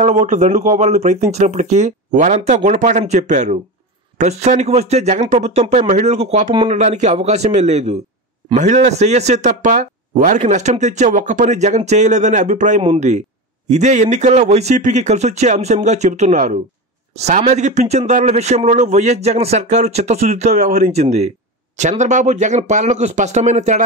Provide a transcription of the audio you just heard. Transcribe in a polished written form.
ఓట్లు దండుకోవాలని ప్రయత్నించినప్పటికీ వారంతా గుణపాఠం చెప్పారు. ప్రస్తుతానికి వస్తే జగన్ ప్రభుత్వంపై మహిళలకు కోపం ఉండడానికి అవకాశమే లేదు. మహిళల శ్రేయస్సే తప్ప వారికి నష్టం తెచ్చే ఒక్క పని జగన్ చేయలేదనే అభిప్రాయం ఉంది. ఇదే ఎన్నికల్లో వైసీపీకి కలిసొచ్చే అంశంగా చెబుతున్నారు. సామాజిక పింఛన్దారుల విషయంలోనూ వైఎస్ జగన్ సర్కారు చిత్తశుద్ధితో వ్యవహరించింది. చంద్రబాబు జగన్ పాలనకు స్పష్టమైన తేడా.